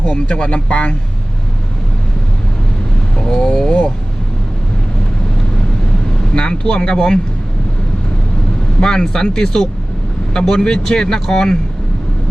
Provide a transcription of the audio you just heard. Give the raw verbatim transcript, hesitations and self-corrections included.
ห่มจังหวัดลำปาง โอ้โห น้ำท่วมครับผม บ้านสันติสุข ตำบลวิเชษนคร